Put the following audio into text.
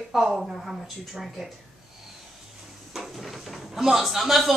All know how much you drank it. Come on, it's not my fault.